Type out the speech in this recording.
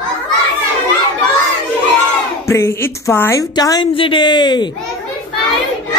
Pray it 5 times a day.